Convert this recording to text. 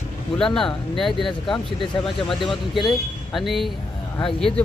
मुलांना न्याय देण्याचं काम शिंदेसाहेबांच्या माध्यमातून केले आणि हे जे.